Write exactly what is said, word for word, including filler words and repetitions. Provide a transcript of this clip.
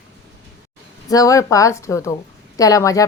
जवळपास ठेवतो त्याला माझ्या.